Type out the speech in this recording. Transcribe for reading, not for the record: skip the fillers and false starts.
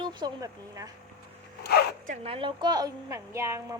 รูปทรงแบบนี้นะ จากนั้นเราก็เอาหนังยางมา